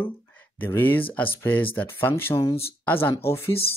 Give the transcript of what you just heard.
There is a space that functions as an office.